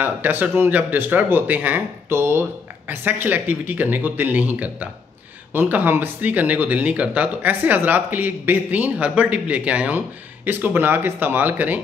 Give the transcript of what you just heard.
Testosterone जब disturb होते हैं तो सेक्सुअल एक्टिविटी करने को दिल नहीं करता, उनका हमबिस्तरी करने को दिल नहीं करता। तो ऐसे हज़रात के लिए एक बेहतरीन हर्बल टिप लेके आया हूँ, इसको बना के इस्तेमाल करें।